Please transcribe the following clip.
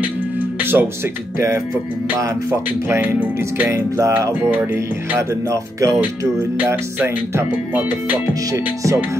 So sick to death of my mind fucking playing all these games. Like I've already had enough girls doing that same type of motherfucking shit. So